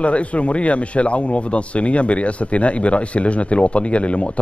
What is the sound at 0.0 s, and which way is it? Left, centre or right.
Speech, left.